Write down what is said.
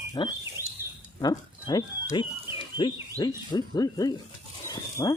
ฮะ ฮะเฮ้ยเฮ้ยเฮ้ยเฮ้ยเฮ้ยเฮ้ยเฮ้ย ฮะ